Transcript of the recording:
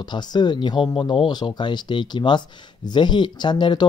多数日本物を紹介していきます。ぜひチャンネル登